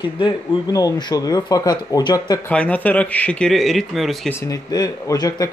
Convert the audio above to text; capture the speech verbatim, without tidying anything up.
Şekilde uygun olmuş oluyor. Fakat ocakta kaynatarak şekeri eritmiyoruz kesinlikle. Ocakta